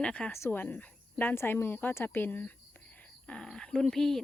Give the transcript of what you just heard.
นะคะ ส่วนด้านซ้ายมือก็จะเป็น รุ่นพี่